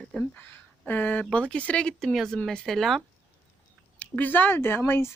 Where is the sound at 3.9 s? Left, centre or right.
Centre.